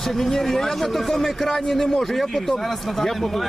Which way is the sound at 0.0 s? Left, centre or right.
Centre.